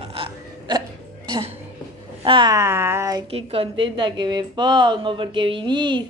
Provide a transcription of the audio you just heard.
Ay, qué contenta que me pongo porque viniste.